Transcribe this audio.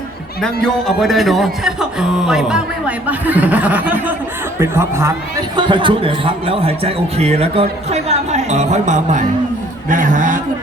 นั่งโยกเอาก็ได้เนาะ ไหวบ้างไม่ไหวบ้าง เป็นพักๆถ้าช่วงไหนพักแล้วหายใจโอเคแล้วก็ ค่อยมาใหม่ ค่อยมาใหม่นะฮะ คุณ